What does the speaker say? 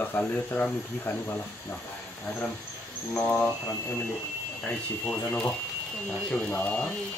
ဃးလၢသရၣ်မုၣ်ကဟံးဃာ်န့ၢ်ပှၤလီၤ. သရၣ်မုၣ် နီၢ်သရၣ်မုၣ်အဲမလံ တၢ်ဟ့ၣ်ဆံးဖိလၢနဂီၢ် ဆိၣ်ဂ့ၤနီၤ.